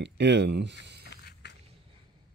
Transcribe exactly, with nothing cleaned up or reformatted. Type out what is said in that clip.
In.